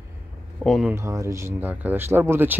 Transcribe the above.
Onun haricinde arkadaşlar, burada.